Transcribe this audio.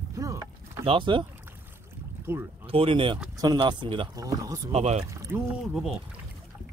하나. 나왔어요? 돌. 돌이네요. 저는 나왔습니다. 아, 나갔어요? 봐봐요. 요, 봐봐.